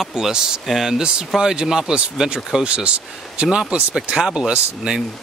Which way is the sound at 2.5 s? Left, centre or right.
Centre.